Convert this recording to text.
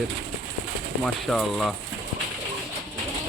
মাশাআল্লাহ।